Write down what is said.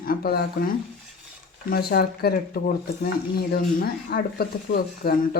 അപ്പോൾ ഇതാക്കണേ, നമ്മൾ ശർക്കര ഇട്ട് കൊടുത്തിക്കണ്. ഇനി ഇതൊന്ന് അടുപ്പത്തേക്ക് വെക്കുകയാണ് കേട്ടോ.